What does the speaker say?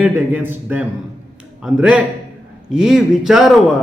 Against them. ಅಂದರೆ ಈ ವಿಚಾರವ.